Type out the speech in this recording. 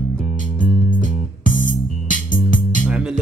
اعمل.